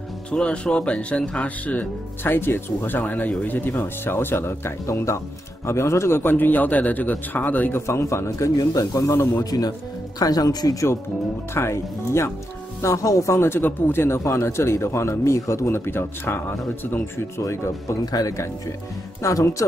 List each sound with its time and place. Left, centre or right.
0.3 s speech: centre
2.2 s speech: left
7.7 s speech: left
9.4 s speech: left
11.5 s speech: left
12.8 s speech: left
13.4 s speech: left
15.7 s speech: left
17.5 s speech: left